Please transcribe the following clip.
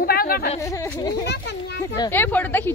ए photo त।